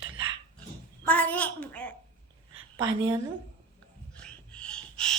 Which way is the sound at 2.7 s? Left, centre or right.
Centre.